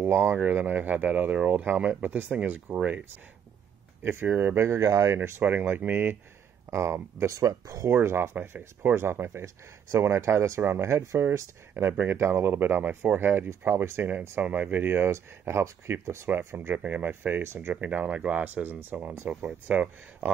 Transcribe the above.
Longer than I've had that other old helmet, but this thing is great. If you're a bigger guy and you're sweating like me, the sweat pours off my face, pours off my face. So when I tie this around my head first and I bring it down a little bit on my forehead, you've probably seen it in some of my videos. It helps keep the sweat from dripping in my face and dripping down on my glasses and so on and so forth. So